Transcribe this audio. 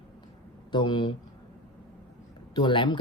ตรงตัว ramp.